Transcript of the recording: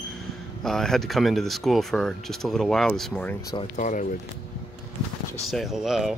I had to come into the school for just a little while this morning, so I thought I would just say hello.